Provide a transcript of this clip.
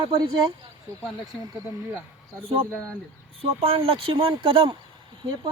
परिचय? सोपान लक्ष्मण कदम, निळा, तालुका जिल्हा नांदेड. सोपान लक्ष्मण कदम हे पण.